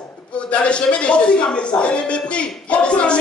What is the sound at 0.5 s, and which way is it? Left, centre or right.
A man's voice, left.